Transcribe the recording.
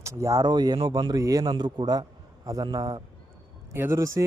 ಯಾರೋ ಏನೋ ಬಂದರು ಏನಂದರೂ ಕೂಡ ಅದನ್ನು ಎದುರಿಸಿ.